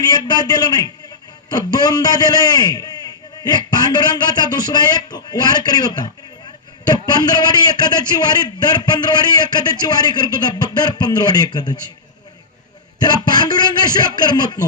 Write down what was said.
एकदा दिलं नाही तर दोनदा दिलंय. एक पांडुरंगाचा, दुसरा एक वारकरी होता. तो पंधरवाडी एकादशी वारी, दर पंधरवाडी एकादशी वारी करत होता. दर पंधरवाडी एकादशी. त्याला पांडुरंगाशिवाय करमत नव्हतं.